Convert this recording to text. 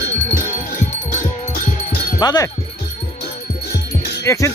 बाजे एकछिन।